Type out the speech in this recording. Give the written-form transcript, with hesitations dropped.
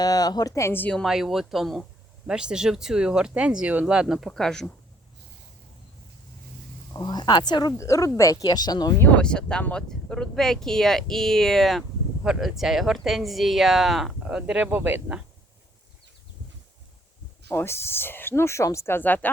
Гортензію маю в тому. Бачите, живцюю гортензію, ладно, покажу. Ой, а, це рудбекія, шановні. Ось отам от рудбекія і ця гортензія деревовидна. Ось, ну що вам сказати?